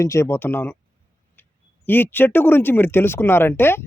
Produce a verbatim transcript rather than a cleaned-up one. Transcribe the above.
చేయబోతున్నాను. ఈ చెట్టు గురించి మీరు తెలుసుకున్నారంటే.